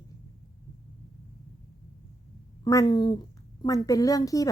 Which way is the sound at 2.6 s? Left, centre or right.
Centre.